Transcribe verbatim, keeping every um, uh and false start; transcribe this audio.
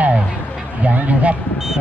ยังอยู่ครับ